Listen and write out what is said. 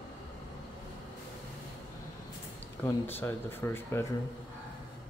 Go inside the first bedroom.